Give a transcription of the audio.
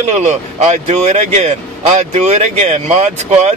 Lulu. I do it again. I do it again. Mod Squad.